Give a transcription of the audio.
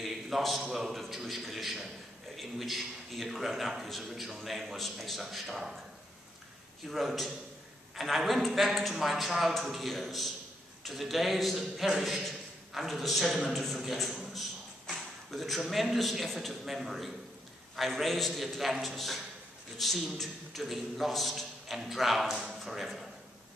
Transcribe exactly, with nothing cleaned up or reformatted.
The lost world of Jewish Galicia, in which he had grown up. His original name was Pesach Stark. He wrote, "And I went back to my childhood years, to the days that perished under the sediment of forgetfulness. With a tremendous effort of memory, I raised the Atlantis that seemed to be lost and drowned forever."